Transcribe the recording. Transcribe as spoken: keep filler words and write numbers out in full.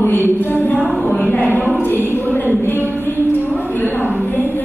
Nguyện cho giáo hội là dấu chỉ của tình yêu Thiên Chúa giữa lòng thế.